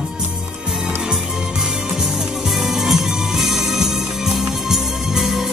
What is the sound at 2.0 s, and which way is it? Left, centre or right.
Music, centre.